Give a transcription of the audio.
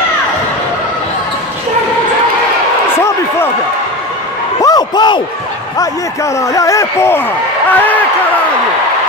Sobe, Flávia! Pau, pau! Aê, caralho! Aê, porra! Aê, caralho!